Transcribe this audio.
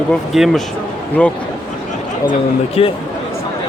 Of Gamer Rock alanındaki.